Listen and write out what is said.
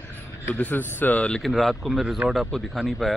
So this is, लेकिन रात को मैं रिजॉर्ट आपको दिखा नहीं पाया।